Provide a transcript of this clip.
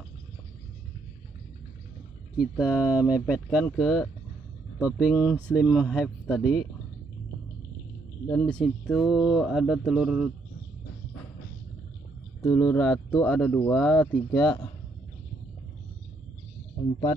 Kita mepetkan ke topping slim hive tadi. Dan di situ ada telur ratu, ada 2, 3, 4.